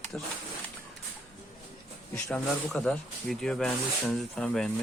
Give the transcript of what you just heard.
İşlemler bu kadar. Videoyu beğendiyseniz lütfen beğenmeyi.